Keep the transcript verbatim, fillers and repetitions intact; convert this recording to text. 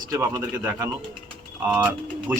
Step আপনাদেরকে দেখানো। আর।